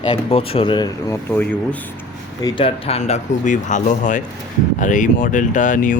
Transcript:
এক বছরের মতো ইউজ। এইটার ঠান্ডা খুবই ভালো হয়। আর এই মডেলটা নিউ।